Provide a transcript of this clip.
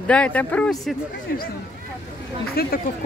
Да, это просит. Конечно. Все такой.